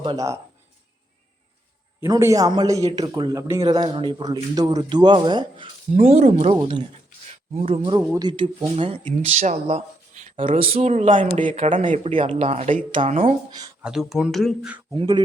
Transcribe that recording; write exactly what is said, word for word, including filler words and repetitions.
என்னுடைய அமலை ஏற்றுக்கொள் அப்படிங்கிறதான் என்னுடைய பொருள். இந்த ஒரு துவாவை நூறு முறை ஓதுங்க. நூறு முறை ஓதிட்டு போங்க. இன்ஷா அல்லாஹ் ரசூலுல்லாஹினுடைய கடனை எப்படி அல்லாஹ் அடைத்தானோ அது போன்று உங்களுடைய.